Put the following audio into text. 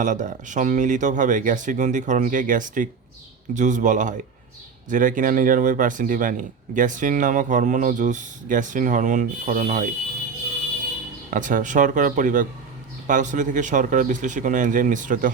আলাদা। সম্মিলিতভাবে গ্যাস্ট্রিক গ্রন্থি ক্ষরণকে গ্যাস্ট্রিক জুস বলা হয়, যেটা কিনা 99%ই পানি। গ্যাস্ট্রিন নামক হরমোন ও juice gastrin hormone ক্ষরণ হয়। আচ্ছা, শর্করা পরিপাক। পাকস্থলী থেকে শর্করা বিশ্লেষী কোনো এনজাইম নিঃসৃত।